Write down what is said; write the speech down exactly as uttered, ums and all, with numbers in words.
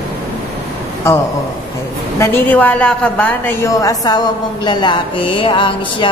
Oo, okay. Naniniwala ka ba na yung asawa mong lalaki ang siya